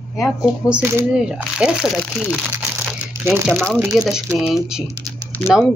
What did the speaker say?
É a cor que você desejar. Essa daqui, gente, a maioria das clientes não